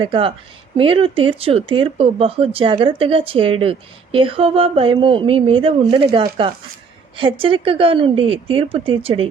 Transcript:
మీరు తీర్చు తీర్పు బహు జాగ్రత్తగా చేయుడు. యెహోవా భయము మీ మీద ఉండునుగాక. హెచ్చరికగా నుండి తీర్పు తీర్చుడి.